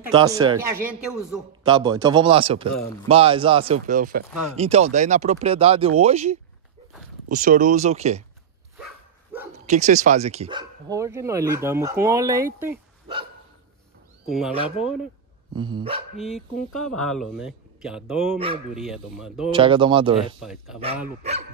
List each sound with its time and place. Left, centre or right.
0.1 s speech: centre
9.7 s speech: centre
15.5 s speech: centre
16.2 s speech: centre
19.5 s speech: centre
20.4 s speech: centre
21.2 s speech: centre